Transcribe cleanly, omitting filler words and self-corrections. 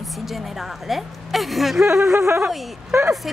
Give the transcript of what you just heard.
In generale. Poi se